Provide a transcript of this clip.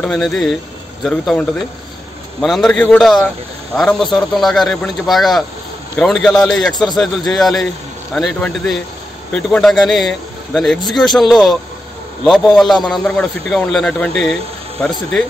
అనేది జరుగుతూ ఉంటుంది. మనందరికీ కూడా ఆరంభ సౌరతం లాగా రేపు నుంచి బాగా గ్రౌండ్కి వెళ్ళాలి, ఎక్సర్సైజులు చేయాలి అనేటువంటిది పెట్టుకుంటాం. కానీ దాని ఎగ్జిక్యూషన్లో లోపం వల్ల మనందరం కూడా ఫిట్గా ఉండలేనటువంటి పరిస్థితి.